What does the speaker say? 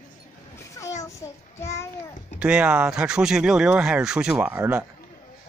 还要回家了。对呀，他出去溜溜还是出去玩了？